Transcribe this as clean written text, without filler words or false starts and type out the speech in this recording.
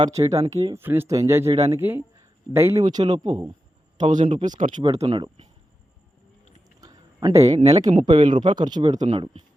చేయడానికి, ఫ్రెండ్స్తో ఎంజాయ్ చేయడానికి డైలీ వచ్చేలోపు 1000 రూపీస్ ఖర్చు పెడుతున్నాడు. అంటే నెలకి 30,000 రూపాయలు ఖర్చు పెడుతున్నాడు.